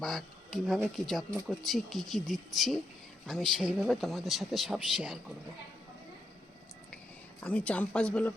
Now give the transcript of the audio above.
বা কীভাবে কি যত্ন করছি, কি কি দিচ্ছি, আমি সেইভাবে তোমাদের সাথে সব শেয়ার করব। আমি চম্পাস ব্লগ।